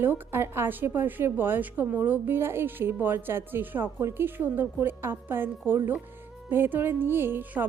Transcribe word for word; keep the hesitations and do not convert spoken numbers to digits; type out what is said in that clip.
আর আশেপাশের বয়স্ক মুরব্বীরা এসে বরযাত্রী সকলকে সুন্দর করে আপ্যায়ন করলো। ভেতরে নিয়ে সব।